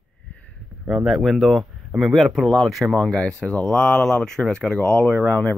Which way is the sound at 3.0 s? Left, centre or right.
Centre.